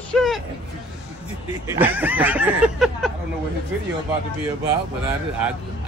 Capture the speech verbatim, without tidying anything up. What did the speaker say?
Shit. I don't know what his video about to be about, but I, I,